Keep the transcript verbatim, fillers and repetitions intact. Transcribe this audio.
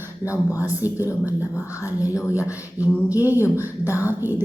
நாம் வாசிக்கிறோம் அல்லவா? ஹல்லேலூயா. இங்கேயும் தாவீது.